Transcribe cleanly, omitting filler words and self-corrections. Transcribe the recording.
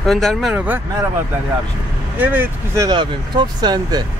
Önder merhaba. Merhaba Derya abiciğim. Evet güzel abim, top sende.